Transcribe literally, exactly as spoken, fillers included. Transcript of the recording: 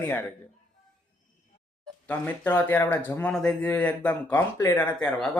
બન્યા રહેજો. તો મિત્રો, અત્યારે આપણે જમવાનું દઈ દીધું છે એકદમ કમ્પ્લીટ અને અત્યારે વાગવા.